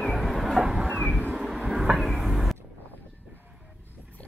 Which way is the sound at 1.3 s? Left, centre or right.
Centre.